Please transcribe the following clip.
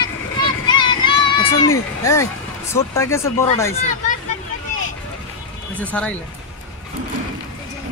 দেখছেন নি? এই ছোটটা গেছে, বড়টা আইছে, সারাইলে।